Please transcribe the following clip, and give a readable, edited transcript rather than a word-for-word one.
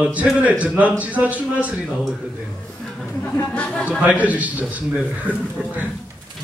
최근에 전남지사 출마설이 나오고 있던데요. 좀 밝혀주시죠, 속내를.